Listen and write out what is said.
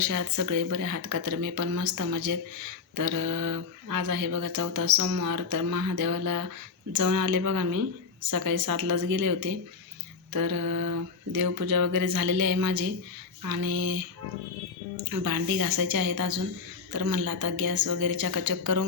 कसे आहात सगळे? बरे आहात का? तर मी पण मस्त मजेत. तर आज आहे बघा चौथा सोमवार. तर महादेवाला जाऊन आले बघा मी, सकाळी 7लाच गेले होते. तर देवपूजा वगैरे झालेली आहे माझी आणि भांडी घासायची आहेत अजून. तर म्हणलं आता गॅस वगैरे चकाचक करून.